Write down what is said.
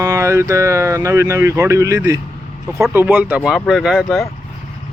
આવી રીતે નવી નવી ઘોડીઓ લીધી તો ખોટું બોલતા, પણ આપણે ગયા હતા.